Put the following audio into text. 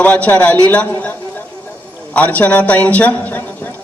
परवाच्या रॅलीला अर्चनाताईंच्या.